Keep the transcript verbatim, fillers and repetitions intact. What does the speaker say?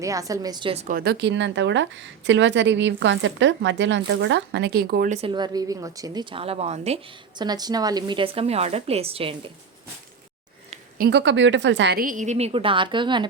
అసలు మిస్ చేసుకోవద్దు. కిందంతా కూడా silver zari weave concept, మధ్యలో అంతా కూడా మనకి gold silver weaving వచ్చింది. చాలా బాగుంది. సో నచ్చిన వాళ్ళు ఇమీడియట్గా మీ ఆర్డర్ ప్లేస్ చేయండి. ఇంకొక బ్యూటిఫుల్ శారీ. ఇది మీకు డార్క్గా.